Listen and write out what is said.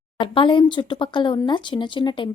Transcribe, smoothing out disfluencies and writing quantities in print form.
గర్భాలయం చుట్టుపక్కల ఉన్న చిన్న చిన్న